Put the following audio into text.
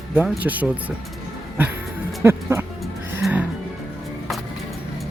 Да? Чи що це?